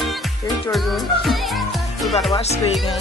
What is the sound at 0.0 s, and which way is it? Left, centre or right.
Music, centre.